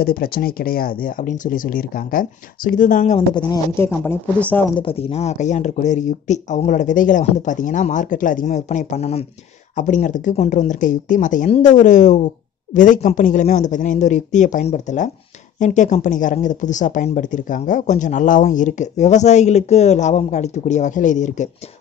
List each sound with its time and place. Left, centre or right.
0.0 s speech: left
3.3 s speech: centre
4.7 s speech: left